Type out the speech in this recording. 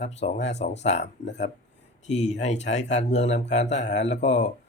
/2523 นะครับ ที่ให้ใช้การเมืองนำการทหารแล้วก็